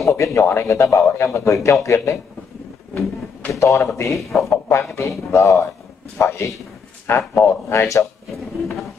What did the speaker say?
Mà viết nhỏ này người ta bảo em là người keo kiệt đấy. Viết to ra một tí, nó phóng khoáng một tí. Rồi, phẩy H1 2 chấm.